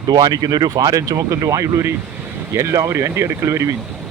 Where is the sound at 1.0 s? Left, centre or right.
Right.